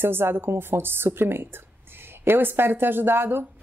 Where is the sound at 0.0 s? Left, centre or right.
Right.